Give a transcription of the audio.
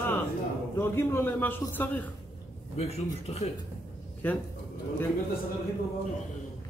דואגים לו למה שהוא צריך. וכשהוא משתחרר. כן. הוא קיבל את השכר הכי טוב בעולם.